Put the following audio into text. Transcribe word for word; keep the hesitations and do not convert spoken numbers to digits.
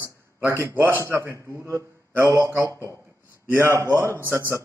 Para quem gosta de aventura, é o local top. E agora, no sete de setembro,